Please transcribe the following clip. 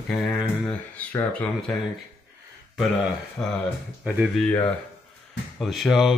Pan and the straps on the tank. But I did all the shelves.